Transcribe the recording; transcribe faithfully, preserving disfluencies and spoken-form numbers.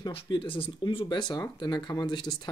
Noch spielt, ist es umso besser, denn dann kann man sich das